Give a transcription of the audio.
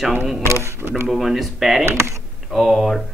चाहूँ, number 1 is parent और।